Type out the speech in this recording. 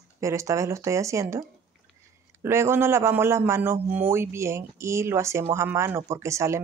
pero esta vez lo estoy haciendo. Luego nos lavamos las manos muy bien y lo hacemos a mano porque sale.